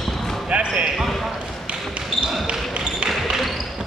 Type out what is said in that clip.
Yes.